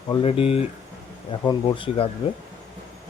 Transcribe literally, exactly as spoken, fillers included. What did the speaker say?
Already এখন বড়শি গাঁথবে।